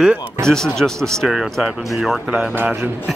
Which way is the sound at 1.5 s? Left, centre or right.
Centre.